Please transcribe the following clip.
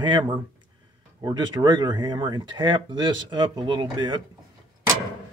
Hammer or just a regular hammer and tap this up a little bit.